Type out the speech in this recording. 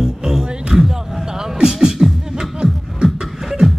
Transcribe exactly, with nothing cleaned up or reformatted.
Voll die Nacht.